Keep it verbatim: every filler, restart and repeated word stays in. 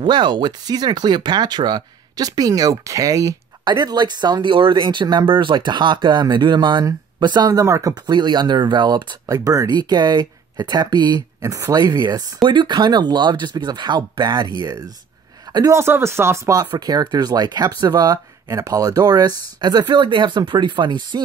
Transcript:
Well, with Caesar and Cleopatra just being okay. I did like some of the Order of the Ancient members, like Taharqa and Medunamun, but some of them are completely underdeveloped, like Bernardike, Hetepi, and Flavius, who I do kind of love just because of how bad he is. I do also have a soft spot for characters like Hepzefa and Apollodorus, as I feel like they have some pretty funny scenes.